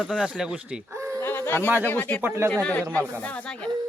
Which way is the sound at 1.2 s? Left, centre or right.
Left.